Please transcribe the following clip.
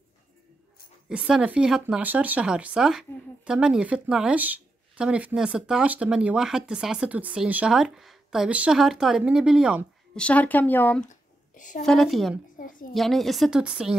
السنة فيها 12 شهر صح؟ 8 في 12، 8 في 2 16، 8 1 9، 96 شهر. طيب الشهر طالب مني باليوم، الشهر كم يوم؟ 30، يعني 96.